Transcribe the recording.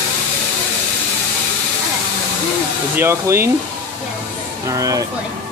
Is he all clean? Yes. All right. Hopefully.